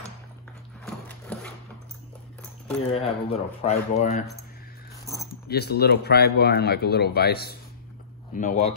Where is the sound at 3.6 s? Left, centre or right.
Left.